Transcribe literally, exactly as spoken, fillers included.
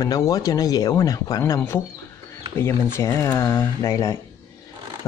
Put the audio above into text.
Mình đã quết cho nó dẻo rồi nè, khoảng năm phút. Bây giờ mình sẽ đậy lại.